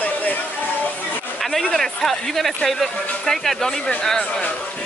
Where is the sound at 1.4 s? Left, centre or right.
Centre.